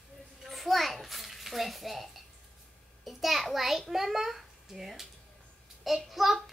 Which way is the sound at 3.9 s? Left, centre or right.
Centre.